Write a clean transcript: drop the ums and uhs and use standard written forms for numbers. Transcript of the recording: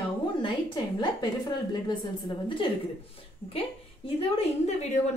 Night டைம்ல peripheral blood வெசல்ஸ்ல வந்துட்டு இருக்குது. ஓகே, இதோட இந்த வீடியோவை.